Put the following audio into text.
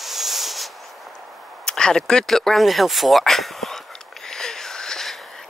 I had a good look round the hill fort.